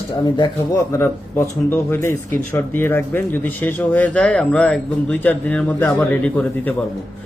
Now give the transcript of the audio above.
আমি দেখাবো, আপনারা পছন্দ হইলে স্ক্রিনশট দিয়ে রাখবেন। যদি শেষও হয়ে যায় আমরা একদম 2-4 দিনের মধ্যে আবার রেডি করে দিতে পারবো।